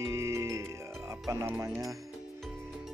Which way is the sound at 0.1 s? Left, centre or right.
Right.